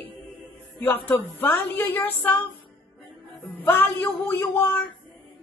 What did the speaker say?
You have to value yourself, value who you are.